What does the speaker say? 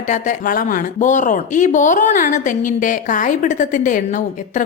പറ്റാത്ത വളമാണ് ബോറോൺ. ഈ ബോറോൺ ആണ് തെങ്ങിന്റെ കായ്പിടുത്തത്തിന്റെ എണ്ണവും എത്ര